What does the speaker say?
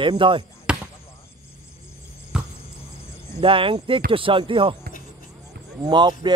Điểm thôi. Đáng tiếc cho Sơn Tí Hon. 1 điểm.